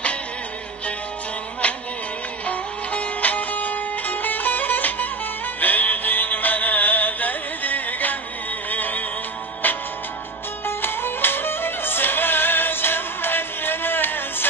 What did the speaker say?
Gittin beni, verdin mənə dərdi qəmi. Sevəcəm mən yenə.